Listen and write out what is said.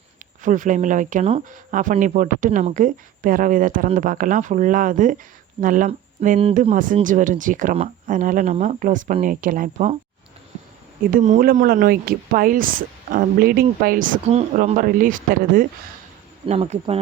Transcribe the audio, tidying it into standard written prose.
Full ஃப்ளேமில் வைக்கணும். Of பண்ணி போட்டுட்டு நமக்கு பிறகு இதை திறந்து பார்க்கலாம். ஃபுல்லாக அது நல்லா வெந்து மசிஞ்சு வரும் சீக்கிரமாக. அதனால் நம்ம க்ளோஸ் பண்ணி வைக்கலாம். இப்போ இது மூல நோய்க்கு பைல்ஸ், ப்ளீடிங் பைல்ஸுக்கும் ரொம்ப ரிலீஃப் தருது நமக்கு. இப்போ.